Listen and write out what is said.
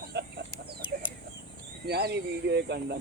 ഞാൻ ഈ വീഡിയോ കണ്ട.